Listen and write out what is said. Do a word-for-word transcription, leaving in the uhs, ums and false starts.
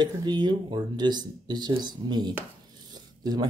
Thicker to you, or just it's just me? Does my